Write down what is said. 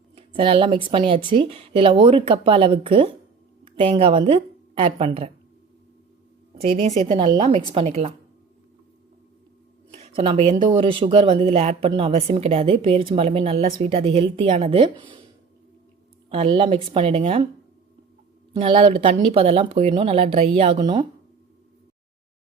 So நல்லா mix பண்ணியாச்சு. இதில் ஒரு கப் அளவுக்கு தேங்காய் வந்து ஆட் பண்ணுறேன். ஸோ இதையும் சேர்த்து நல்லா மிக்ஸ் பண்ணிக்கலாம். ஸோ நம்ம எந்த ஒரு சுகர் வந்து இதில் ஆட் பண்ணணும் அவசியம் கிடையாது. பேரிச்சம்பழமே நல்லா ஸ்வீட், அது ஹெல்த்தியானது. நல்லா மிக்ஸ் பண்ணிவிடுங்க. நல்லா அதோட தண்ணி பதெல்லாம் போயிடணும், நல்லா ட்ரை ஆகணும்.